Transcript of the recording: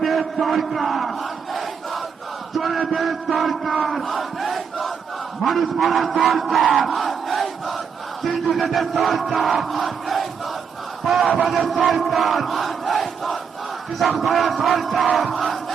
সরকার, চোরেদের সরকার, মানুষ মারার সরকার, সিন্ডিকেটের সরকার, পাওয়াবাজের সরকার, কৃষক মারার সরকার।